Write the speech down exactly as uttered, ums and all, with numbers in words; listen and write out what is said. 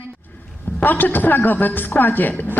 Poczet flagowy w składzie.